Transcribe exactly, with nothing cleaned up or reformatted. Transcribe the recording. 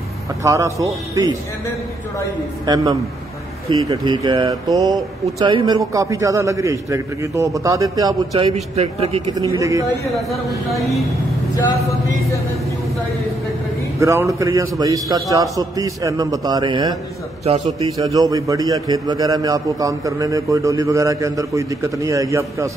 अठारह सौ तीस एम एम की चौड़ाई है। एम एम, ठीक है ठीक है। तो ऊंचाई भी मेरे को काफी ज्यादा लग रही है इस ट्रैक्टर की, तो बता देते हैं आप ऊंचाई भी इस ट्रैक्टर की कितनी मिलेगी? ऊंचाई है ना सर, ऊंचाई चार सौ तीस एम एम की ऊंचाई है इस ट्रैक्टर की। ग्राउंड क्लियरेंस भाई इसका चार सौ तीस एम एम बता रहे हैं, चार सौ तीस है। जो भाई बढ़िया खेत वगैरह में आपको काम करने में कोई डोली वगैरह के अंदर कोई दिक्कत नहीं आएगी, आपका।